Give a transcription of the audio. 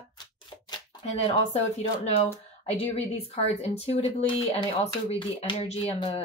And then also, if you don't know, I do read these cards intuitively, and I also read the energy. I'm a